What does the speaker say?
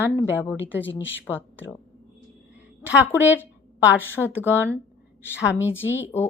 ব্যবহৃত জিনিসপত্র। ঠাকুরের পার্ষদগণ, স্বামীজি ও